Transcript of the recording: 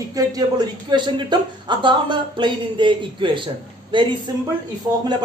Equate ചെയ്യുമ്പോൾ ഒരു equation കിട്ടും. അതാണ് പ്ലെയിനിന്റെ equation. Very simple. ഈ ഫോർമുല.